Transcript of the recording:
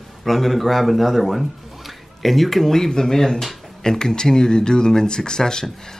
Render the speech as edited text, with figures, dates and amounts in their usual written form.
But I'm going to grab another one, and you can leave them in and continue to do them in succession.